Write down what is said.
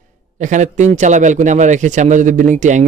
এখানে 3 চালা ব্যালকনি আমরা রেখেছি। আমরা যদি বিল্ডিংটি